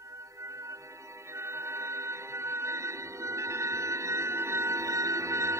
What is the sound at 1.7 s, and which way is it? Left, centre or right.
Music, right.